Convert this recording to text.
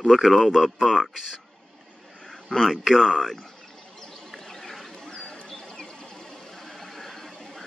Look at all the bucks. My God.